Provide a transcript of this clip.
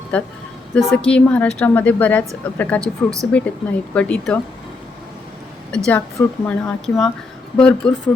जसं की महाराष्ट्रामध्ये बऱ्याच प्रकारचे फ्रूट्स भेटत नाहीत, बट इथं जॅकफ्रूट म्हणा किंवा भरपूर फ्रूट.